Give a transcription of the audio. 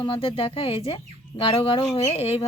তোমাদের দেখা, এই যে গাঢ় গাঢ় হয়ে এইভাবে।